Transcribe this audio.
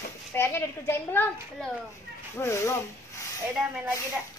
PR-nya udah dikerjain belum? Belum. Belum. Ayo dah main lagi dah.